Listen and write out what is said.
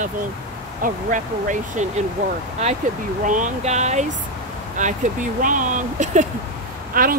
Level of reparation and work. I could be wrong, guys. I could be wrong. I don't